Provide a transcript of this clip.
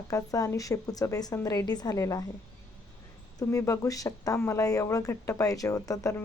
ताकाचं आणि शेपूचं बेसन रेडी झालेलं आहे. तुम्ही बघूच शकता, मला एवढं घट्ट पाहिजे होतं तर.